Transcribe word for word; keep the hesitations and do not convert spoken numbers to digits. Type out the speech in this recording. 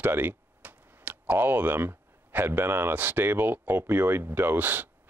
Study, all of them had been on a stable opioid dose.